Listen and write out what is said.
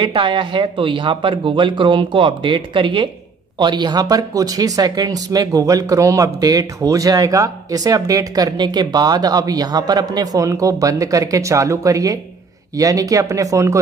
आया है तो यहाँ पर गूगल क्रोम को अपडेट करिए और यहाँ पर कुछ ही सेकंड्स में Google Chrome update हो जाएगा। इसे अपडेट करने के बाद अब यहाँ पर अपने फ़ोन को बंद करके चालू करिए, यानी कि अपने फ़ोन को।